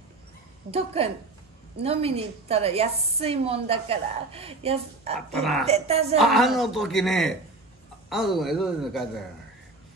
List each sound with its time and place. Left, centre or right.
0.7 s a woman's voice: centre
5.3 s a woman's voice: centre
5.7 s a woman's voice: centre
6.1 s a woman's voice: centre